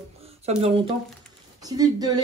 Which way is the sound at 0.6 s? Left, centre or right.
Centre.